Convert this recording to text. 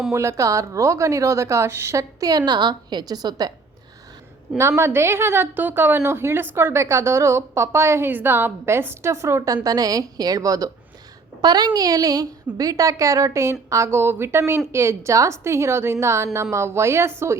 ಮೂಲಕ ರೋಗ ನಿರೋಧಕ ಶಕ್ತಿಯನ್ನು ಹೆಚ್ಚಿಸುತ್ತೆ. ನಮ್ಮ ದೇಹದ ತೂಕವನ್ನು ಇಳಿಸ್ಕೊಳ್ಬೇಕಾದವರು papaya is the best fruit ಅಂತಲೇ ಹೇಳ್ಬೋದು. ಪರಂಗಿಯಲ್ಲಿ ಬೀಟಾ ಕ್ಯಾರೋಟಿನ್ ಹಾಗೂ ವಿಟಮಿನ್ ಎ ಜಾಸ್ತಿ ಇರೋದ್ರಿಂದ ನಮ್ಮ ವಯಸ್ಸು.